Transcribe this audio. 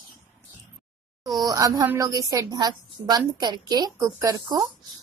तो अब हम लोग इसे ढक बंद करके कुकर को।